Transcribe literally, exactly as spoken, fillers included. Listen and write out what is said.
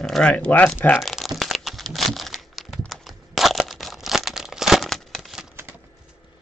All right, last pack.